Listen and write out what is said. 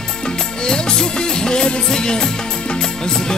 يا وشوفي الحال زين.